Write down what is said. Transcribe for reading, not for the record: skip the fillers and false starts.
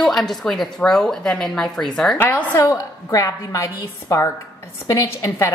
I'm just going to throw them in my freezer. I also grabbed the Mighty Spark spinach and feta.